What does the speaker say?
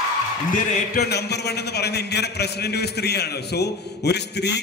ഇന്ത്യയിലെ ഏറ്റവും നമ്പർ 1 എന്ന് പറയുന്ന ഇന്ത്യയുടെ പ്രസിഡന്റ് ഒരു സ്ത്രീയാണ്. സോ ഒരു സ്ത്രീ.